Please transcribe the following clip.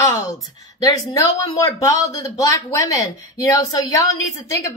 There's no one more bald than the black women, you know, so y'all need to think about.